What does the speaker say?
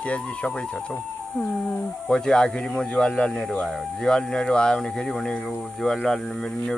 इत्यादि सबै छ त। पछि आखिरीमा जवाहरलाल नेहरू आयो। जवाहरलाल नेहरू आयो भन्दाखेरि भने जवाहरलाल नेहरू।